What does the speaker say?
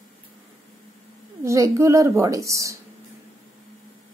Regular bodies.